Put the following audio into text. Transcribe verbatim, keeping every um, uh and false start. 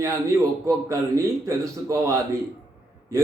ఒక్కొక్కరిని తెలుసుకోవాలి.